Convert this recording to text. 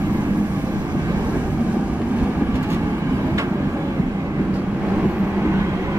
(no speech)